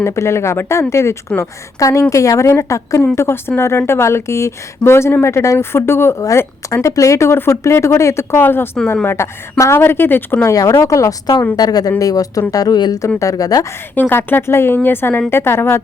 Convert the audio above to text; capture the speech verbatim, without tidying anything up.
చిన్నపిల్లలు కాబట్టి అంతే తెచ్చుకున్నాం. కానీ ఇంకా ఎవరైనా టక్కుని ఇంటికి వస్తున్నారు అంటే వాళ్ళకి భోజనం పెట్టడానికి ఫుడ్, అదే అంటే ప్లేట్ కూడా, ఫుడ్ ప్లేట్ కూడా ఎత్తుక్కోవాల్సి వస్తుంది అనమాట. మా వరకే తెచ్చుకున్నాం. ఎవరో ఒకళ్ళు వస్తూ ఉంటారు కదండి, వస్తుంటారు వెళ్తుంటారు కదా. ఇంకా అట్లా అట్లా ఏం చేశానంటే తర్వాత.